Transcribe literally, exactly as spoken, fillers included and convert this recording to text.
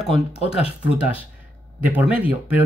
Con otras frutas de por medio, pero